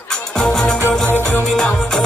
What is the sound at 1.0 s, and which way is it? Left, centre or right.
Music, left.